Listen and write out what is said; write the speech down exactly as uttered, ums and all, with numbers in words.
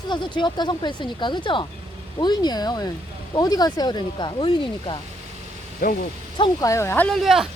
씻어서 죄 없다 선포했으니까, 그죠? 의인이에요. 예. 어디 가세요? 그러니까 의인이니까. 천국. 천국 가요. 할렐루야.